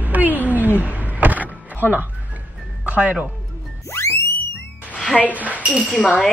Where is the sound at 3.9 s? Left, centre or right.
Left.